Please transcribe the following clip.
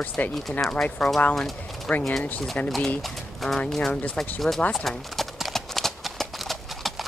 That you cannot ride for a while and bring in, and she's going to be, you know, just like she was last time.